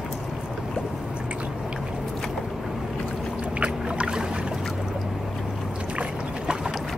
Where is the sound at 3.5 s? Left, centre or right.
Right.